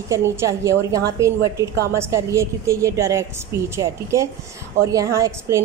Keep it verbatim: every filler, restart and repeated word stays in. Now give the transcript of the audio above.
करनी चाहिए और यहाँ पे इन्वर्टेड कॉमर्स कर लिए क्योंकि ये डायरेक्ट स्पीच है, ठीक है। और यहाँ एक्सप्लेन।